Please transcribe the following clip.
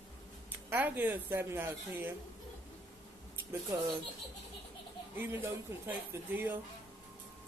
I give it a 7 out of 10 because even though you can taste the dill,